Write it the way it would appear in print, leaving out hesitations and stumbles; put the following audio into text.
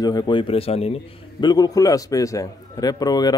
जो है कोई परेशानी नहीं, बिल्कुल खुला स्पेस है। रैपर वगैरह।